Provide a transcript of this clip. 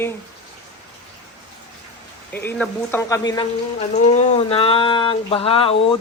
Eh, inabutan kami ng ano, ng baha, oh.